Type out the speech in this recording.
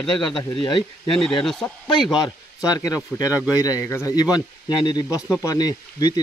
हेर्दै गर्दाखेरि है यहाँनिर हेर्नु सबै घर चर्केर फुटेर गइरहेको छ। इभन यहाँनिर बस्नुपर्ने दुई।